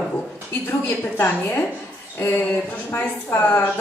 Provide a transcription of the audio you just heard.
I drugie pytanie, proszę Państwa,